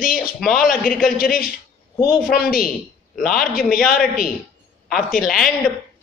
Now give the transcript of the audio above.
The small agriculturist who from the large majority of the land.